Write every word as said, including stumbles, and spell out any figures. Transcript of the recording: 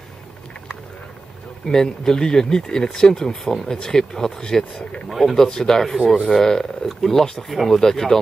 Men de lier niet in het centrum van het schip had gezet, omdat ze daarvoor uh, lastig vonden dat je dan.